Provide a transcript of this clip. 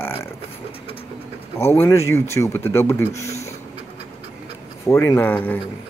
All winners YouTube with the double deuce. 49.